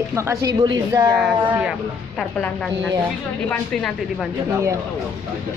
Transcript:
Makasih Ibu Liza. Iya, siap. Ntar pelan-pelan nanti. Dibantu nanti, dibantu. Iya.